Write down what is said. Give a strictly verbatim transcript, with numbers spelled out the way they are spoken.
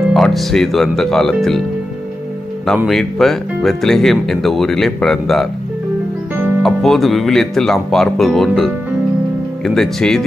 ஆட்சி செய்து வந்த காலத்தில் நம் மீட்பர் பெத்லகேம் என்ற ஊரிலே பிறந்தார். அப்போது விவிலியத்தில் நாம் பார்ப்பது போன்று இந்த செய்தி.